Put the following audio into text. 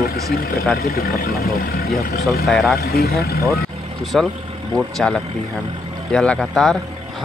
किसी भी प्रकार की दिक्कत न हो। यह कुशल तैराक भी हैं और कुशल बोट चालक भी हैं। यह लगातार।